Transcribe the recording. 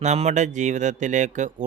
നമ്മുടെ ജീവിതത്തിലേക്ക്.